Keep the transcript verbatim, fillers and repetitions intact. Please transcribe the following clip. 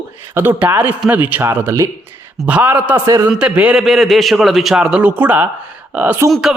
ಅದು ಟ್ಯಾರಿಫ್ನ ವಿಚಾರದಲ್ಲಿ. ಭಾರತ ಸೇರಿದಂತೆ ಬೇರೆ ಬೇರೆ ದೇಶಗಳ ವಿಚಾರದಲ್ಲೂ ಕೂಡ ಆ, ಸುಂಕ.